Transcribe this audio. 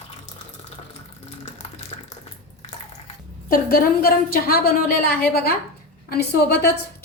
तर गरम गरम चहा बनवलेला आहे बघा आणि सोबतच.